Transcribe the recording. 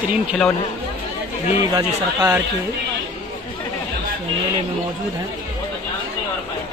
बेहतरीन खिलौने भी गाजी सरकार के इस मेले में मौजूद हैं।